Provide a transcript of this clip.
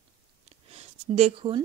দেখুন।